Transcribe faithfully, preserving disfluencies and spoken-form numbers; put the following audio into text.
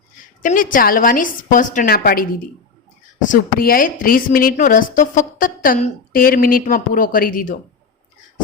તેમને ચાલવાની સ્પષ્ટ ના પાડી દીધી. સુપ્રિયાએ ત્રીસ મિનિટનો રસ્તો ફક્ત તેર મિનિટમાં પૂરો કરી દીધો.